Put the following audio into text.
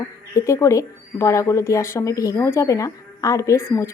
এতে করে বড়াগুলো দেওয়ার সময় ভেঙেও যাবে না আর বেশ।